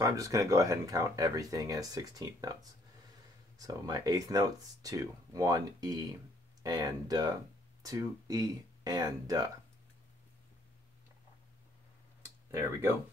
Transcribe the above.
I'm just going to go ahead and count everything as 16th notes. So my eighth note's 2, 1 E and 2 E and. There we go.